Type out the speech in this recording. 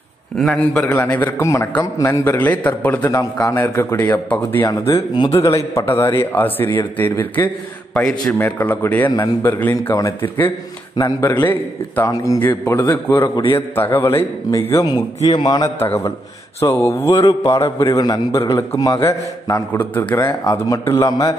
நண்பர்கள் அனைவருக்கும் வணக்கம். நண்பர்களே, தற்பொழுது நாம் காண இருக்கக்கூடிய பகுதியானது முதுகலை பட்டதாரி ஆசிரியர் தேர்விற்கு பயிற்சி மேற்கொள்ளக்கூடிய நண்பர்களின் கவனத்திற்கு. நண்பர்களே, தான் இங்கு இப்பொழுது கூறக்கூடிய தகவலை மிக முக்கியமான தகவல். ஸோ ஒவ்வொரு பாடப்பிரிவு நண்பர்களுக்குமாக நான் கொடுத்திருக்கிறேன். அது மட்டும் இல்லாமல்